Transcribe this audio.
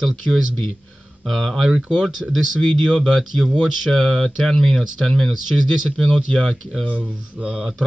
QSB. I record this video, but you watch 10 minutes, 10 minutes. Через 10 минут я отправлю.